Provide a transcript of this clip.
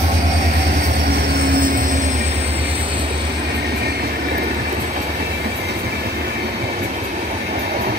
(no speech)